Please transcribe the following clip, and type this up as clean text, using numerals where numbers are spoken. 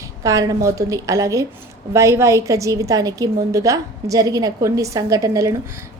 కారణమవుతుంది. అలాగే వైవాహిక జీవితానికి ముందుగా జరిగిన కొన్ని సంఘటనలను.